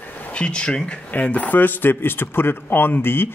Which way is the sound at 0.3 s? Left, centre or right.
Left.